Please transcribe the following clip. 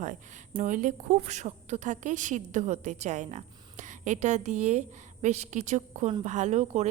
হয়, নইলে খুব শক্ত থাকে, সিদ্ধ হতে চায় না। এটা দিয়ে বেশ কিছুক্ষণ ভালো করে।